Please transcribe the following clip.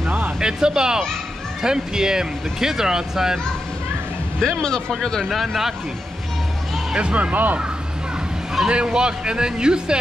Knock. It's about 10 p.m. The kids are outside. Them motherfuckers are not knocking. It's my mom. And then walk, and then you said.